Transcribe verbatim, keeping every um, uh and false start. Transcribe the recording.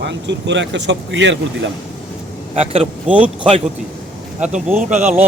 ভাঙচুর করে একটা সব ক্লিয়ার করে দিলাম, একেবারে বহুত ক্ষয়ক্ষতি, একদম বহু টাকা লস।